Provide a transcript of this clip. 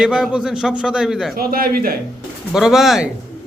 এভাবে বলছেন সব সদাই বিদায়। সদাই বিদায়। বড় ভাই।